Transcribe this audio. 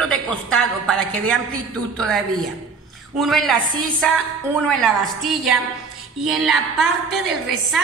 De costado para que dé amplitud todavía. Uno en la sisa, uno en la bastilla y en la parte del rezago.